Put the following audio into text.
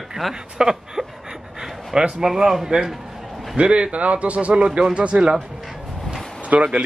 Ha? So, Mas maraw then dire tanaw to sa sulod gaon sa sila. Tura.